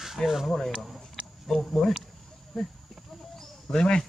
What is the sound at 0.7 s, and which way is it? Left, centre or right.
Cricket, centre.